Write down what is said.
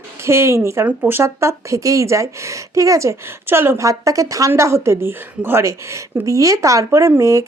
খেয়েই নিই, কারণ প্রসাদটা থেকেই যায়, ঠিক আছে। চলো ভাতটাকে ঠান্ডা হতে দিই ঘরে, দিয়ে তারপরে মেয়ে।